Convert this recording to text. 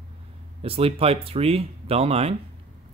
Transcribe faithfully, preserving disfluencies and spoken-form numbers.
It's lead pipe three, bell nine.